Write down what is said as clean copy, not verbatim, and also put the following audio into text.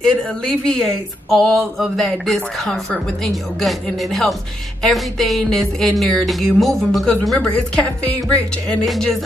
It alleviates all of that discomfort within your gut, and it helps everything that's in there to get moving, because remember, it's caffeine rich and it just